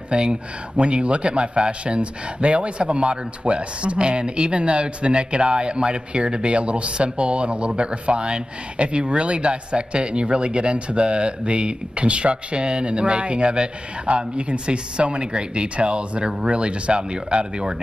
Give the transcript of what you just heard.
Thing, when you look at my fashions, they always have a modern twist. And even though to the naked eye it might appear to be a little simple and a little bit refined, if you really dissect it and you really get into the construction and the making of it, you can see so many great details that are really just out of the ordinary.